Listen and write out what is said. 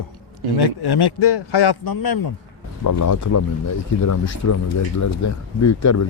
Emekli hayatından memnun. Vallahi hatırlamıyorum ya. 2 lira mı 3 lira mı verdiler de. Büyükler bilir.